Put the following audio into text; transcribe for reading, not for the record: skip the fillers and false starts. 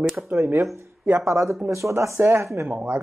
E-mail, capturar e-mail. E a parada começou a dar certo, meu irmão. A